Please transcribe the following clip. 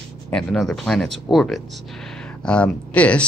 and another planet's orbits. This